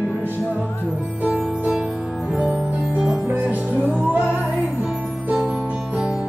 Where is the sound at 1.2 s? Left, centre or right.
Right.